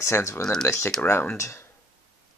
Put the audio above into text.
Sense for vanilla to stick around.